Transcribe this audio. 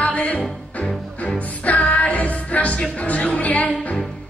Stary strasznie wkurzył mnie.